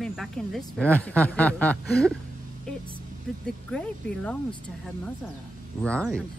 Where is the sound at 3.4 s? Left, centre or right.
Centre.